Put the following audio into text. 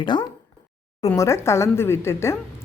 ஒரு முறை கலந்து விட்டுட்டு.